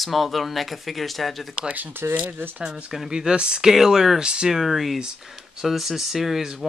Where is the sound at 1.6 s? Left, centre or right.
Right.